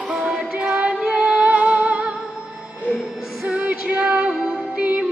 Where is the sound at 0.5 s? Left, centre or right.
Right.